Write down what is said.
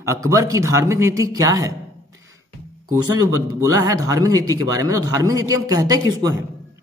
अकबर की धार्मिक नीति क्या है? क्वेश्चन जो बोला है धार्मिक नीति के बारे में, तो धार्मिक नीति हम कहते किसको हैं?